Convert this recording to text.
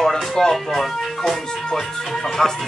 Galenskap och konst på ett fantastiskt.